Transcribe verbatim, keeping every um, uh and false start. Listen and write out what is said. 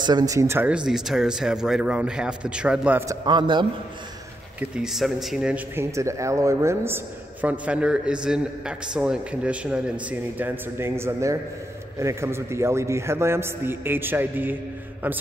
seventeen tires. These tires have right around half the tread left on them. Get these seventeen inch painted alloy rims. Front fender is in excellent condition. I didn't see any dents or dings on there. And it comes with the L E D headlamps, the H I D, I'm sorry,